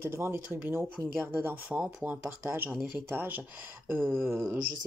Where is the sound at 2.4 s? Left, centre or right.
Right.